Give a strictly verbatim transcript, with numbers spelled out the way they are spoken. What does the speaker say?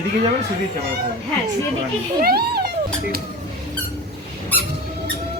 যেদিকে যাবেন সেদিকে ক্যামেরা থাকবে। হ্যাঁ, সেদিকে।